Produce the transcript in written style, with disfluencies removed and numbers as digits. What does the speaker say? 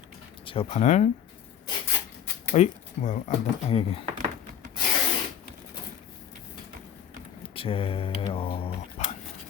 제어판을, 아이 뭐야, 안 돼, 아니, 이게 제어판.